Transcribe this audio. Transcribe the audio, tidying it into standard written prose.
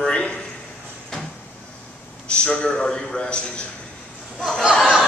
Sugar, are you rationed?